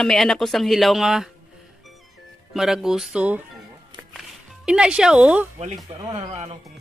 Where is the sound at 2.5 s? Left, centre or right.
Centre.